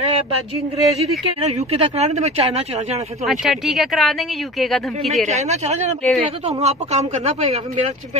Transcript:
बाजी अंग्रेजी दी यूके दा कराना ते मैं चाइना चला जाना फिर। अच्छा ठीक है, करा देंगे यूके का, धमकी दे रहे हैं। चाइना चला जाना तो आप काम करना पड़ेगा फिर मेरा।